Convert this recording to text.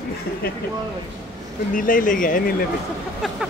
नीला ही ले गया है, नीले पे।